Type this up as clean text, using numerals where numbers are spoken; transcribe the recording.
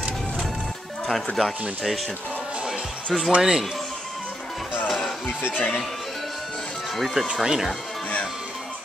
Time for documentation. Who's winning? Wii Fit Trainer. Wii Fit Trainer? Yeah.